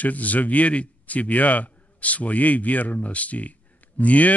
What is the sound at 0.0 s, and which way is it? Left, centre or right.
Speech, left.